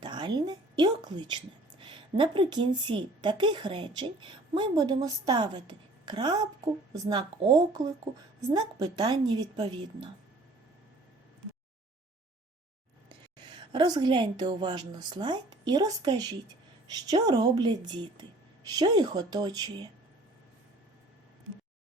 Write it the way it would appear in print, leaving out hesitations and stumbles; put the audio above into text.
Питальне і окличне. Наприкінці таких речень ми будемо ставити крапку, знак оклику, знак питання відповідно. Розгляньте уважно слайд і розкажіть, що роблять діти, що їх оточує.